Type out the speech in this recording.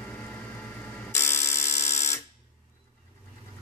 (no speech)